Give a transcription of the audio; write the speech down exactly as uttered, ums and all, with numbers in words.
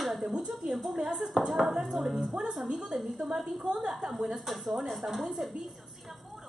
Durante mucho tiempo me has escuchado hablar sobre mis buenos amigos de Milton Martin Honda. Tan buenas personas, tan buen servicio, sin apuro.